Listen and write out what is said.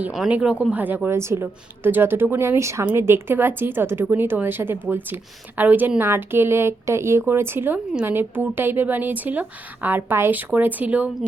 অনেক রকম ভাজা করেছিল। তো যতটুকুনি আমি সামনে দেখতে পাচ্ছি ততটুকুনি তোমাদের সাথে বলছি। আর ওই যে নারকেলে একটা ইয়ে করেছিল, মানে পুর টাইপের বানিয়েছিল, আর পায়েস করেছিল।